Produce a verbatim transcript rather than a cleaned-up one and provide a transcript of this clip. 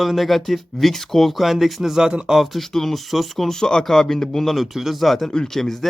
Negatif. V I X korku endeksinde zaten artış durumu söz konusu. Akabinde bundan ötürü de zaten ülkemizde